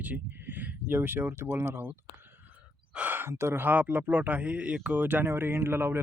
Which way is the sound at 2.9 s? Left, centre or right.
Right.